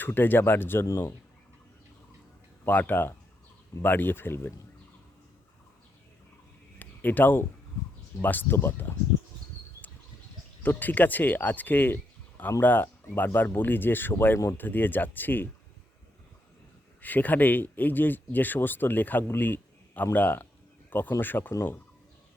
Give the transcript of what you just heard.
ছুটে যাবার জন্য পাটা বাড়িয়ে ফেলবেন। এটাও বাস্তবতা। তো ঠিক আছে, আজকে আমরা বারবার বলি যে সময়ের মধ্যে দিয়ে যাচ্ছি, সেখানে এই যে যে সমস্ত লেখাগুলি আমরা কখনো সখনো।